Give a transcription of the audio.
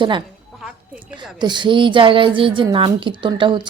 না। তো সেই জায়গায় যে যে নাম কীর্তনটা হচ্ছে।